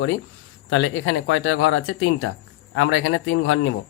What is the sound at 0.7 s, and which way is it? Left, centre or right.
Speech, left.